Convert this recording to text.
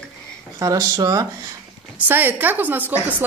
Хорошо. Саид, как узнать, сколько